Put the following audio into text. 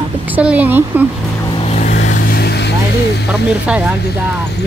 Pixel ini. Nah, ini pemirsa ya, kita.